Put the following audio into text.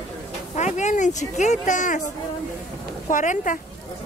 Ahí vienen chiquitas. 40.